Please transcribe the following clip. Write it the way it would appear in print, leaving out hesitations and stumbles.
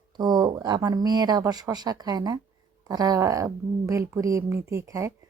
তো আমার মেয়েরা আবার শসা খায় না, তারা ভেলপুরি এমনিতেই খায়।